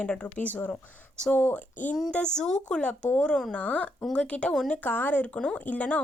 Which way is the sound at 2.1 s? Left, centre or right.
Centre.